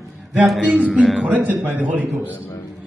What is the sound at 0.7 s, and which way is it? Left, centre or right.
A man's voice, right.